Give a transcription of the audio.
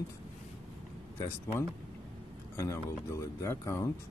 Test one, and I will delete the account.